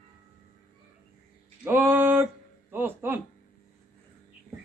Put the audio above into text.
Guard, Sostan.